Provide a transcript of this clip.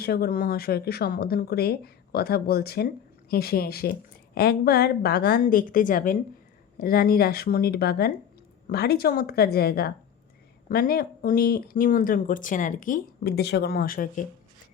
বিদ্যাসাগর মহাশয়কে সম্বোধন করে কথা বলছেন হেসে হেসে। একবার বাগান দেখতে যাবেন, রানী রাসমণির বাগান, ভারী চমৎকার জায়গা। মানে উনি নিমন্ত্রণ করছেন আর কি বিদ্যাসাগর মহাশয়কে।